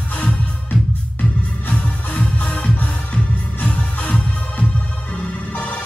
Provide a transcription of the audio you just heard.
(no speech)